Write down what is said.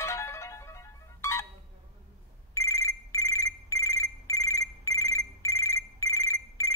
(no speech)